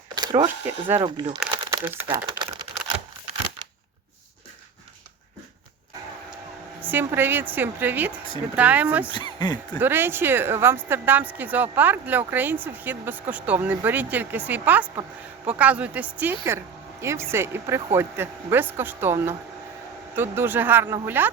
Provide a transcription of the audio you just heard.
Трошки зароблю до свят. Всім привіт, всім привіт! Всім Вітаємось. Привіт. До речі, в Амстердамський зоопарк для українців вхід безкоштовний. Беріть тільки свій паспорт, показуйте стікер і все, і приходьте безкоштовно. Тут дуже гарно гуляти.